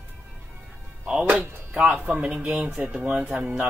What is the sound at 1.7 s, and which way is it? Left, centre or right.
Speech, right.